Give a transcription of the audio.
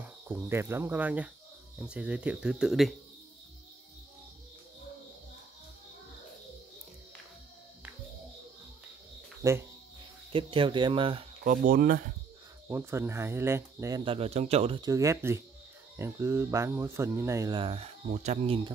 Cũng đẹp lắm các bác nhé. Em sẽ giới thiệu thứ tự đi. Đây, tiếp theo thì em có bốn phần hài Helen. Đây em đặt vào trong chậu thôi, chưa ghép gì. Em cứ bán mỗi phần như này là 100.000 các.